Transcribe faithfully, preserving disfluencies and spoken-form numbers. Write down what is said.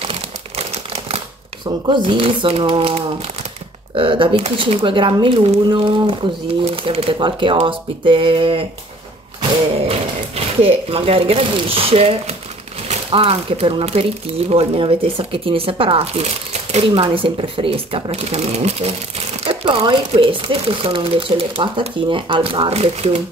Sono così, sono eh, da venticinque grammi l'uno, così se avete qualche ospite eh, che magari gradisce, anche per un aperitivo, almeno avete i sacchettini separati e rimane sempre fresca praticamente. E poi queste che sono invece le patatine al barbecue.